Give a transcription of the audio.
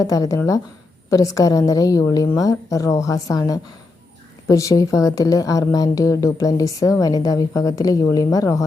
താരത്തിനുള്ള പുരസ്കാരം എന്നത് യൂളിമർ റോഹാസ് ആണ്. പുരുഷ വിഭാഗത്തിൽ അർമാൻഡ് ഡുപ്ലന്റിസ്, വനിതാ വിഭാഗത്തിൽ യൂളിമർ.